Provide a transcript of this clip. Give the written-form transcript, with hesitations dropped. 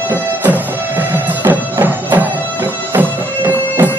(no speech)